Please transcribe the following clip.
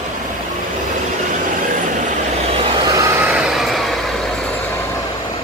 (no speech)